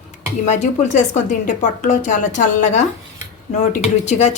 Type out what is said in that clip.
ఈ మజ్జిగ పులుసు వేసుకొని తింటే పొట్టలో చాలా చల్లగా, నోటికి రుచిగా.